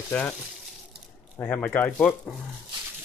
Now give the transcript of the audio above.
That. I have my guidebook.